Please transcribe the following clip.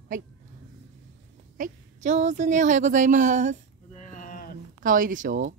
はい。はい、上手ね。おはようございます。かわいいでしょ。